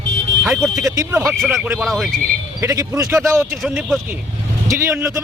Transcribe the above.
High court থেকে তীব্র ভর্ৎসনা করে বলা হয়েছে। এটা কি পুরস্কার দেওয়া হচ্ছে সন্দীপ ঘোষকে, যিনি অন্যতম?